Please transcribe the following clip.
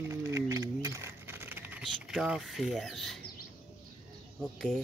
Stop here. Okay.